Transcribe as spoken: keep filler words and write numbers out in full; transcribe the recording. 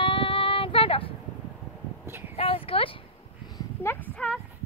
And round off. That was good. Next task.